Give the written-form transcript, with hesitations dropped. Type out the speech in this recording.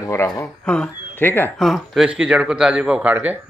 हो रहा हो, हाँ। ठीक है, हाँ। तो इसकी जड़ को ताजी को उखाड़ के।